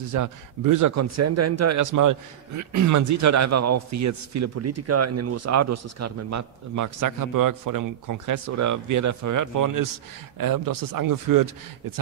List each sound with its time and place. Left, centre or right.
0.1 s a man's voice: right